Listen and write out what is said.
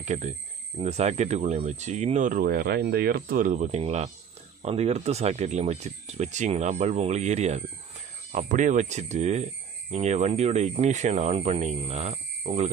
Socket, இந்த சாக்கெட்டுக்குள்ளேயும் வச்சு இன்னொரு ஒயரை இந்த எர்த்து வருது பார்த்தீங்களா, அந்த எர்த்து சாக்கெட்லேயும் வச்சிங்கன்னா பல்பு உங்களுக்கு எரியாது. அப்படியே வச்சுட்டு நீங்கள் வண்டியோட இக்னிஷன் ஆன் பண்ணிங்கன்னா உங்களுக்கு.